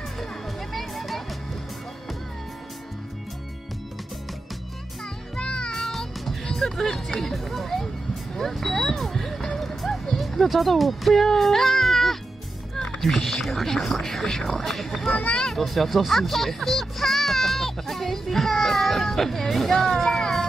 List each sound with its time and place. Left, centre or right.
0.2 s music: centre
5.3 s music: left
5.8 s music: centre
6.5 s speech: centre
8.4 s vehicle: centre
12.7 s a sound: centre
13.3 s speech: centre
20.1 s music: centre